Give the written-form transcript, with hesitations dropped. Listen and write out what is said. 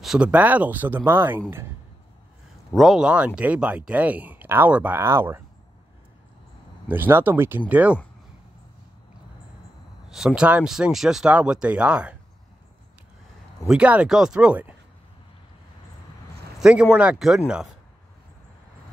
So the battles of the mind roll on day by day, hour by hour. There's nothing we can do. Sometimes things just are what they are. We got to go through it. Thinking we're not good enough.